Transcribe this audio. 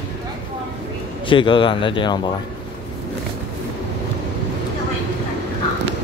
谢谢各位，再见了，拜拜。